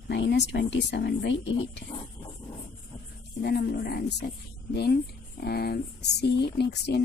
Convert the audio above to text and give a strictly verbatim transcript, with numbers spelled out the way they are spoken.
Minus twenty seven by eight. இதுதான் நம்மளோட answer. Then C next என்ன?